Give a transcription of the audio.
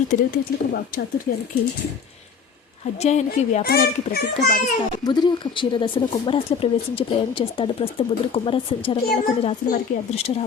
తెలివితేటలకు, వాక్చాతుర్యానికి, అధ్యాయానికి, వ్యాపారానికి ప్రతీకగా భావిస్తారు. బుధుడి యొక్క క్షీరదశలో కుంభరాశిలో ప్రవేశించి ప్రయాణం చేస్తాడు. ప్రస్తుతం బుధుడు కుంభరాశి సంచారం వల్ల కొన్ని రాశుల వారికి అదృష్టం.